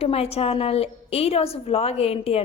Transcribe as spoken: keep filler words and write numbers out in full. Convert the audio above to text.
To my channel. ఈరోజు vlog ఏంటి?